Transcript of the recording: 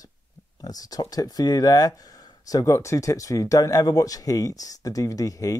That's a top tip for you there. So I've got two tips for you. Don't ever watch Heat, the DVD Heat.